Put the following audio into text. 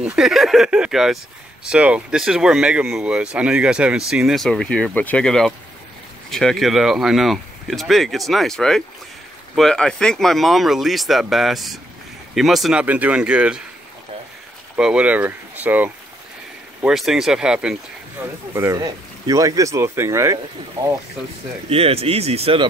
Guys, so this is where Megamoo was. I know you guys haven't seen this over here, but check it out. Check it out. I know. It's big. It's nice, right? But I think my mom released that bass. He must have not been doing good. Okay. But whatever. So, worst things have happened. Oh, this is whatever. Sick. You like this little thing, right? Yeah, this is all so sick. Yeah, it's easy setup.